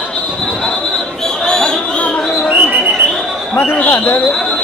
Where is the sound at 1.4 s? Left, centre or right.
Centre.